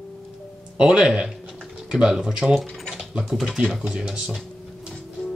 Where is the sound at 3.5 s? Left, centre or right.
Centre.